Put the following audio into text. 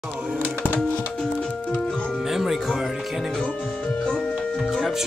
Oh, yeah. Memory card, you can't even capture.